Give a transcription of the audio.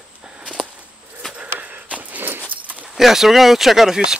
Yeah, so we're gonna go check out a few